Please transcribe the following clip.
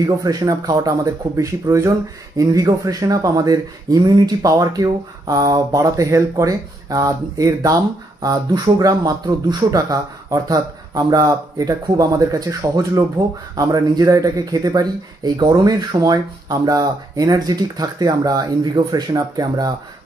ইনভিগো ফ্রেশেন up খাওয়াটা আমাদের খুব বেশি প্রয়োজন। ইনভিগো ফ্রেশেন আপ আমাদের ইমিউনিটি পাওয়ারকেও বাড়াতে হেল্প করে। এর দাম 200 গ্রাম মাত্র 200 টাকা, অর্থাৎ আমরা এটা খুব আমাদের কাছে সহজলভ্য, আমরা নিজেরা এটাকে খেতে পারি। এই গরমের সময় আমরা এনার্জেটিক থাকতে আমরা ইনভিগো ফ্রেশেন আপকে আমরা